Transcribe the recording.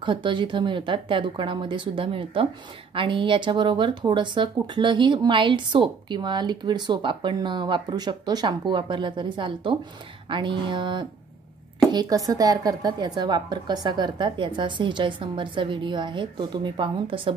खतं जिथं मिळतात त्या दुकानामध्ये सुद्धा मिळतं. आणि याच्याबरोबर थोडंसं कुठलंही माइल्ड सोप किंवा लिक्विड सोप आपण वापरू शकतो, शॅम्पू वापरला तरी चालतो. आणि हे कसं तयार करतात, याचा वापर कसा करतात, याचा 46 नंबरचा व्हिडिओ आहे, तो तुम्ही पाहून तसं.